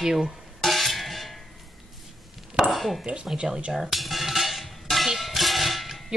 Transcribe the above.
You. Oh, there's my jelly jar. Keep